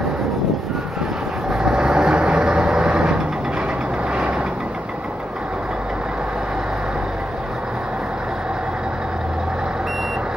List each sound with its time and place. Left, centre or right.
1.5 s vehicle: centre